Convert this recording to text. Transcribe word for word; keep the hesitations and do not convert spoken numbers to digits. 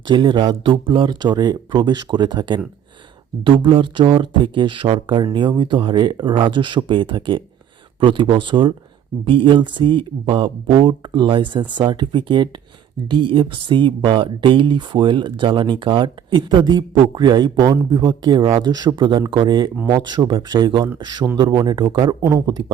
জেলেরা দুবলার চরে প্রবেশ করে থাকেন। দুবলার চর থেকে সরকার নিয়মিত হারে রাজস্ব পেয়ে থাকে। প্রতি বছর বিএলসি বা boat licence certificate, DFC বা ডেইলি ফুয়েল, জ্বালানি কাঠ ইত্যাদি প্রক্রিয়ায় বন বিভাগকে রাজস্ব প্রদান করে মৎস্য ব্যবসায়ীগণ সুন্দরবনে ঢোকার অনুমতি পান।